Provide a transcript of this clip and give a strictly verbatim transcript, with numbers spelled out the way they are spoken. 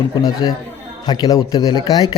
कोणाचं हाकेला उत्तर द्यायला काय काय.